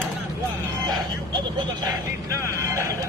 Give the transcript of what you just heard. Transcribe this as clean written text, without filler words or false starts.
You other brothers can't deny.